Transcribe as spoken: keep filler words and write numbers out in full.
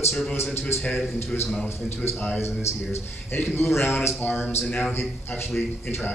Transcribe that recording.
Servos into his head, into his mouth, into his eyes and his ears, and he can move around his arms, and now he actually interacts.